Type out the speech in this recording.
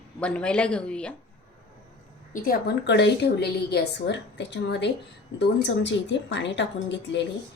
बनवायला घेऊया. इथे आपण कढई ठेवलेली गॅसवर, त्याच्यामध्ये 2 चमचे इथे पाणी टाकून घेतलेले.